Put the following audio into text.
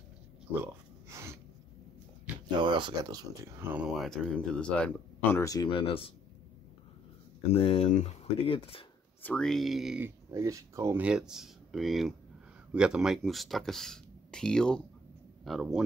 Roloff. No, I also got this one too. I don't know why I threw him to the side, but Andres Gimenez. And then we did get three, I guess you'd call them hits. I mean, we got the Mike Moustakas teal out of 1.